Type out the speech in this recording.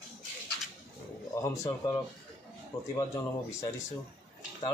অসম চৰকাৰক প্ৰতিবাদ জনাব বিচাৰিছোঁ।